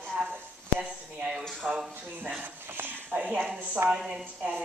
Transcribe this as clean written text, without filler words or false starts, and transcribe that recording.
Have destiny, I always call it, between them. He had an assignment at